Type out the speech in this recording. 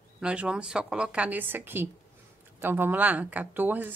Nós vamos só colocar nesse aqui. Então, vamos lá, 14.